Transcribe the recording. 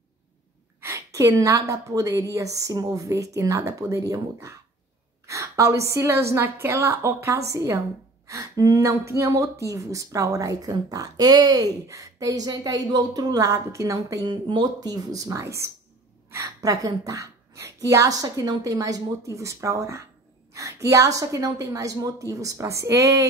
Que nada poderia se mover, que nada poderia mudar. Paulo e Silas, naquela ocasião, não tinha motivos para orar e cantar. Ei, tem gente aí do outro lado que não tem motivos mais para cantar, que acha que não tem mais motivos para orar, que acha que não tem mais motivos para ser. Ei,